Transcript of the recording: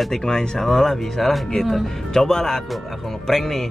Leutik mah insya Allah lah bisa lah gitu. Cobalah aku ngeprank nih.